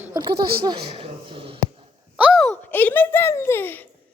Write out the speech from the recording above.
Arkadaşlar. Aa, elime deldi.